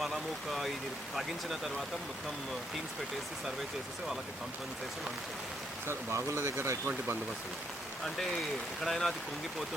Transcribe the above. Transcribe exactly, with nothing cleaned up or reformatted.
మనము ఒక ఇది తగ్గించిన తర్వాత మొత్తం టీమ్స్ పెట్టేసి సర్వే చేసేసి వాళ్ళకి కంపెన్సేషన్ అందుతుంది. సార్, వాగుల దగ్గర ఎటువంటి బందోబస్తు ఉంది? అంటే ఎక్కడైనా అది కుంగిపోతూ.